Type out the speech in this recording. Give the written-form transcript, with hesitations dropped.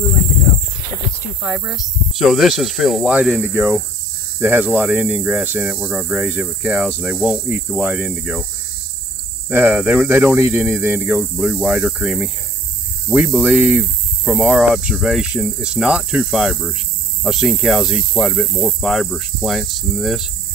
Blue indigo if it's too fibrous? So this is a field of white indigo that has a lot of Indiangrass in it. We're going to graze it with cows, and they won't eat the white indigo. They don't eat any of the indigo, blue, white, or creamy. We believe from our observation, it's not too fibrous. I've seen cows eat quite a bit more fibrous plants than this.